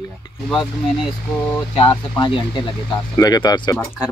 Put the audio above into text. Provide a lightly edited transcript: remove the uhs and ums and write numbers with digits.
लगभग मैंने इसको 4 से 5 घंटे लगातार। लगातार चला। भक्खर।